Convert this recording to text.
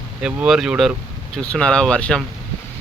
ఎవ్వరు చూడరు. చూస్తున్నారా వర్షం?